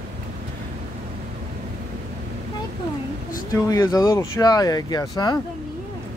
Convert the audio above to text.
Hi, Barney. Stewie is a little shy, I guess, huh? Come here.